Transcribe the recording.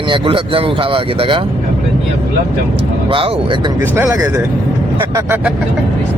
ત્યાં ગુલાબજાંબુ ખાવા ગયા કા? આપણે ત્યાં ગુલાબજાંબુ ખાવા. વાવ, એકદમ કૃષ્ણ લાગે છે.